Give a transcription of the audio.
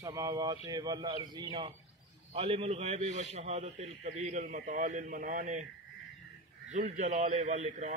السماوات والأرضین، عالم الغیب والشہادۃ الکبیر المتعال المنان ذو الجلال والاکرام۔